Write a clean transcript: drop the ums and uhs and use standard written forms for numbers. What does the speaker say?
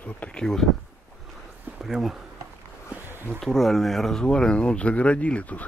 Вот такие вот прямо натуральные развалины. Вот загородили тут.